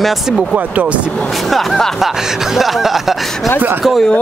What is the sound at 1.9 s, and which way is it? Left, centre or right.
Speech, centre.